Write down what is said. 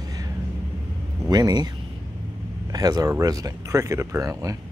Winnie has our resident cricket, apparently.